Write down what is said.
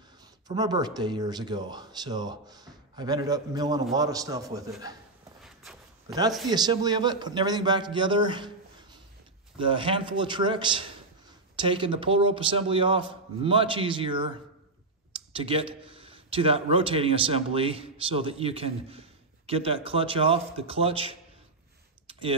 for my birthday years ago. So I've ended up milling a lot of stuff with it. But that's the assembly of it, putting everything back together. The handful of tricks, taking the pull rope assembly off, much easier to get to that rotating assembly so that you can get that clutch off. The clutch